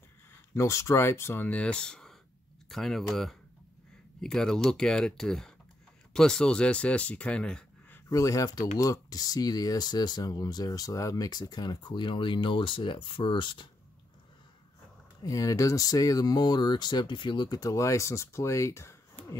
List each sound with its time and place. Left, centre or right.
0.6 s speech: left; by 7.6 s centre
8.1 s speech: left
15.2 s speech: left
17.6 s speech: left